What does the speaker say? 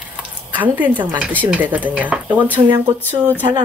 강된장 만드시면 되거든요. 이건 청양고추 잘라.